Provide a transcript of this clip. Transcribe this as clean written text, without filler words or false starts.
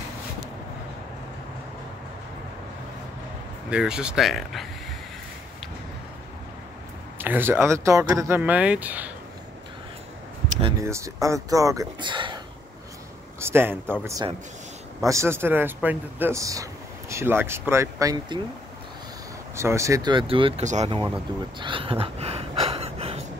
There's a stand. Here's the other target that I made. And here's the other target. Stand, target stand. My sister has painted this. She likes spray painting. So I said to her, do it, because I don't want to do it.